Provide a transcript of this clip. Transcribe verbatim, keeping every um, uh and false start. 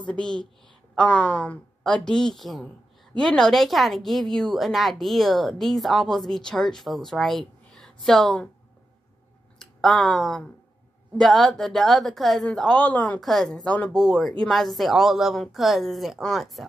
To be um a deacon. You know, they kind of give you an idea. These all supposed to be church folks, right? So, um, the other, the other cousins, all of them cousins on the board. You might as well say all of them cousins and aunts and